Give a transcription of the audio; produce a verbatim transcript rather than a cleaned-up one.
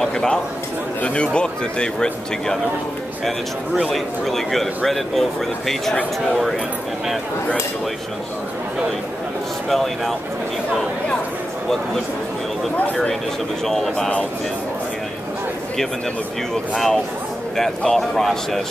Talk about the new book that they've written together, and it's really, really good. I've read it over the Patriot Tour, and, and Matt, congratulations on really spelling out for people what liber, you know, libertarianism is all about, and, and giving them a view of how that thought process.